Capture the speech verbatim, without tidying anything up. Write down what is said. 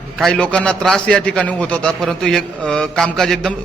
काही लोकांना त्रास या ठिकाणी होत होता, परंतु हे अ, कामकाज एकदम.